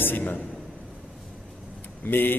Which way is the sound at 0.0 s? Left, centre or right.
Left.